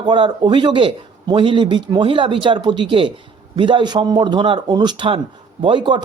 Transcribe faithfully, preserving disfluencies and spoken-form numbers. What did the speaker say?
করার অভিযোগে মহিলি মহিলা বিচারপতিকে বিদায় সম্বর্ধনার অনুষ্ঠান বয়কট।